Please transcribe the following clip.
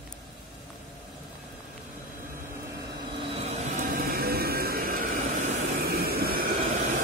(no speech)